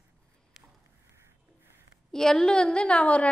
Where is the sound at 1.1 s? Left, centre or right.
Right.